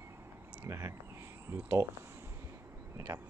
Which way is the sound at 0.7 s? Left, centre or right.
Right.